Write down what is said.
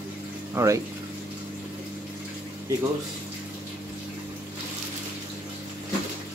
Alright. Here goes.